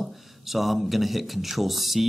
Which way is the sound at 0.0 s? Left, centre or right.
Centre.